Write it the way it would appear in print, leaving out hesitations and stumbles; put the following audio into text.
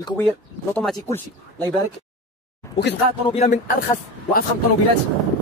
ال cuir، l'automatique، كلشي الله يبارك. وكتبقى الطوموبيله من ارخص وافخم الطوموبيلات.